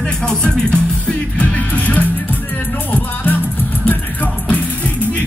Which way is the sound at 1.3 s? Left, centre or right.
Left.